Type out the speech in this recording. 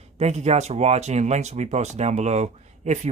Thank you guys for watching. Links will be posted down below if you